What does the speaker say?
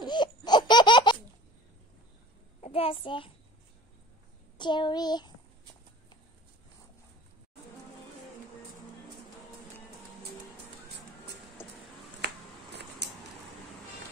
Etu ase cherry.